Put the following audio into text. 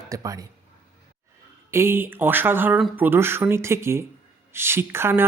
পারে। এই অসাধারণ প্রদর্শনী থেকে শিক্ষা নেওয়া।